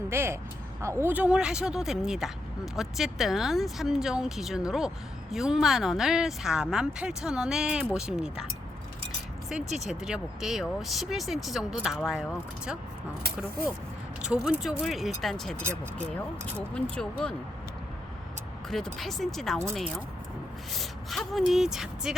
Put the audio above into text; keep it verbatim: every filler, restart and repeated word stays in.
근데 오 종을 하셔도 됩니다. 음, 어쨌든 삼 종 기준으로 육만 원을 사만 팔천 원에 모십니다. 센치 재드려 볼게요. 십일 센티미터 정도 나와요. 그쵸? 어, 그리고 좁은 쪽을 일단 재드려 볼게요. 좁은 쪽은 그래도 팔 센티미터 나오네요. 어, 화분이 작지가